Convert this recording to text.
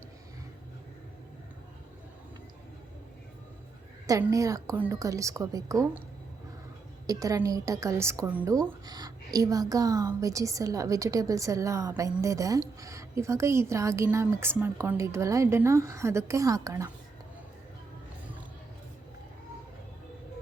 ತಣ್ಣೀರು ಹಾಕ್ಕೊಂಡು ಕಲಿಸ್ಕೋಬೇಕು. ಈ ಥರ ನೀಟಾಗಿ ಕಲಿಸ್ಕೊಂಡು ಇವಾಗ ವೆಜಿಟೇಬಲ್ಸ್ ಎಲ್ಲ ಬೆಂದಿದೆ. ಇವಾಗ ಈ ರಾಗಿನ ಮಿಕ್ಸ್ ಮಾಡ್ಕೊಂಡಿದ್ವಲ್ಲ, ಇದನ್ನು ಅದಕ್ಕೆ ಹಾಕೋಣ.